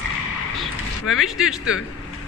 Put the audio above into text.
Вай мича дуьйцуш ду?